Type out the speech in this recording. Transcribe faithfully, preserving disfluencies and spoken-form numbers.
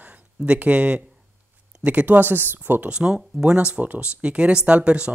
De que, de que tú haces fotos, ¿no? Buenas fotos, y que eres tal persona.